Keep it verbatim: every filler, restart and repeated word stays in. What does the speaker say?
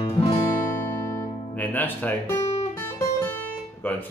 And then this time, we've gone